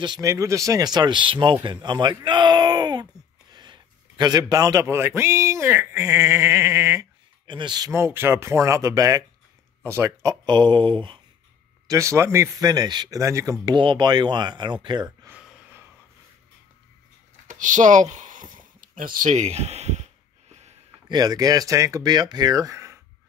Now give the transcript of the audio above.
Just made with this thing, it started smoking. I'm like, no! Because it bound up, I was like, and the smoke started pouring out the back. I was like, uh-oh. Just let me finish, and then you can blow up all you want. I don't care. So, let's see. Yeah, the gas tank will be up here.